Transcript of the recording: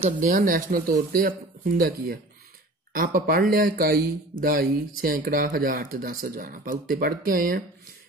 کردے ہاں نیشنل طور تے ہوندا کی ہے۔ آپاں پڑھ لیا اکائی، دہائی، سینکڑا، ہزار تے 10,000، آپاں اتے پڑھ کے آئے ہاں۔